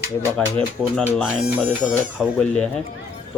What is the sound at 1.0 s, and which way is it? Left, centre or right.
Speech, centre.